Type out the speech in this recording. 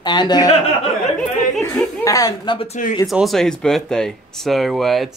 And number two, it's also his birthday, so it's.